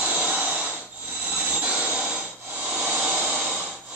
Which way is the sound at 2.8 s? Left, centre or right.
Right.